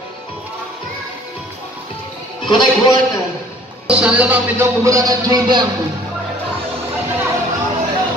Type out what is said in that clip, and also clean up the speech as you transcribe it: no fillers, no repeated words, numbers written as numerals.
Connect one. Sa lamang nitong kupunan ng JDM.